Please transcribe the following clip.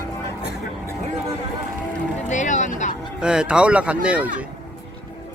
내려간다. 네, 다 올라갔네요, 이제.